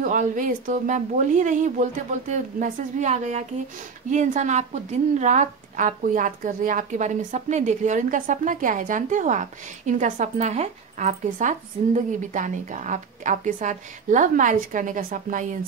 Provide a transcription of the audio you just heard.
Always. तो मैं बोल ही रही, बोलते बोलते मैसेज भी आ गया कि ये इंसान आपको दिन रात आपको याद कर रहे हैं, आपके बारे में सपने देख रहे हैं। और इनका सपना क्या है जानते हो आप? इनका सपना है आपके साथ ज़िंदगी बिताने का, आपके साथ लव मैरिज करने का सपना ये।